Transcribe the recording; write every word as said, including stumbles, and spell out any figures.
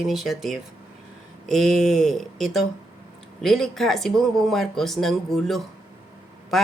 Initiative, eh, ito, lilikha si Bongbong Marcos ng gulo.